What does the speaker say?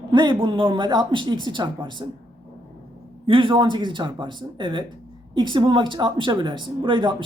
Ne bunun normalde? 60 x'i çarparsın. %18'i çarparsın. Evet. X'i bulmak için 60'a bölersin. Burayı da 60'a.